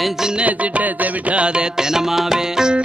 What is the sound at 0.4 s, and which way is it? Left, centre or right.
Music, right.